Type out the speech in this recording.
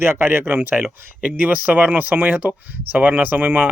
આ કાર્યક્રમ ચાલ્યો. એક દિવસ સવારનો સમય હતો. સવારના સમયમાં.